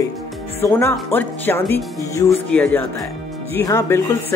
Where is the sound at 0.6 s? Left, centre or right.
Centre.